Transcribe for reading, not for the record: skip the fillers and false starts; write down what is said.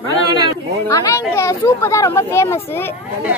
ஆனா இங்க சூப்பு தான் ரொம்ப ஃபேமஸ்.